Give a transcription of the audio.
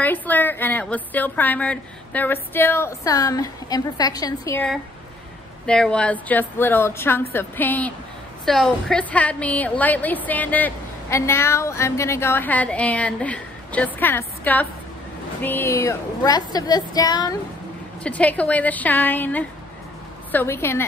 Chrysler and it was still primered. There was still some imperfections here. There was just little chunks of paint. So Chris had me lightly sand it, and now I'm gonna go ahead and just kind of scuff the rest of this down to take away the shine so we can